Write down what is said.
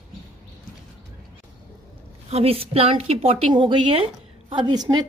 अब इस प्लांट की पॉटिंग हो गई है। अब इसमें